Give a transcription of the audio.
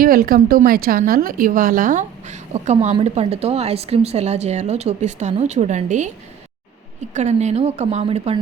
Welcome to my channel. ఇవాళ ఒక మామిడి పండుతో ఐస్ క్రీమ్స్ ఎలా చేయాలో చూపిస్తాను చూడండి. ఇక్కడ నేను ఒక మామిడి పండు.